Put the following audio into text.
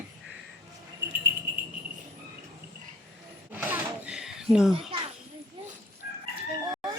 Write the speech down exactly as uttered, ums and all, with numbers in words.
না।